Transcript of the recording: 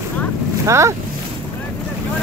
Ha?